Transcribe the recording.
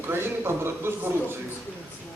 України про боротьбу з корупцією.